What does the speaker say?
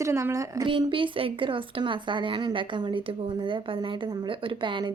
നമ്മൾ green peas egg roast മസാലയാണ് ഉണ്ടാക്കാൻ വേണ്ടിയിട്ട് പോകുന്നത്. അപ്പോൾ അതിനായിട്ട് നമ്മൾ ഒരു പാനിൽ